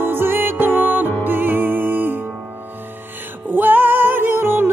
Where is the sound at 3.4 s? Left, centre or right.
Right.